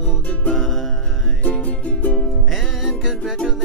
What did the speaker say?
Goodbye and congratulations.